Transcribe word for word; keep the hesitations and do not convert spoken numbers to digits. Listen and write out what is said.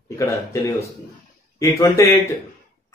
ఇక్కడ తెలియవస్తుంది. ఈ twenty eight.